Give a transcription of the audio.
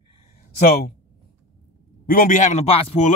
So we're gonna be having a box pull